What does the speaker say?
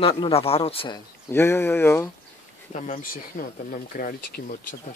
No na Vánoce. Jo. Tam mám všechno, tam mám králíčky, morčata.